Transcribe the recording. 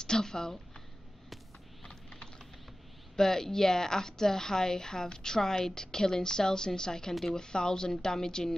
Stuff out. But yeah, after I have tried killing Cell, since I can do 1,000 damage in